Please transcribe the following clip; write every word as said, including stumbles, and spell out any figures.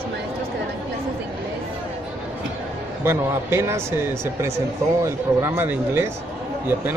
Maestros que darán clases de inglés. Bueno, apenas eh, se presentó el programa de inglés y apenas.